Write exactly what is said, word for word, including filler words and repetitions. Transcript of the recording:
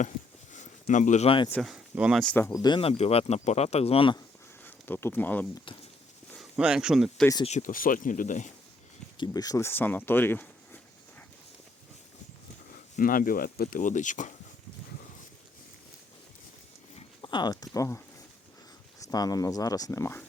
Наближається дванадцята година, бюветна пора так звана, то тут мало бути. Ну, а якщо не тисячі, то сотні людей, які би йшли з санаторію на бювет пити водичку. Але такого станом на зараз нема.